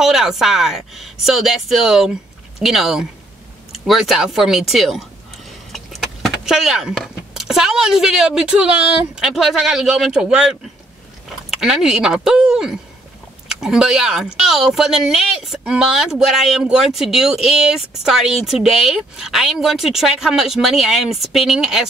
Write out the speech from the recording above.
Cold outside, so that still, you know, works out for me too. So yeah, so I don't want this video to be too long, and plus I got to go into work and I need to eat my food. But yeah, so for the next month, what I am going to do is, starting today, I am going to track how much money I am spending as